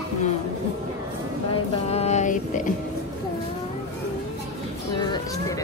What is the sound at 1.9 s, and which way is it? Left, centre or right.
Music, centre.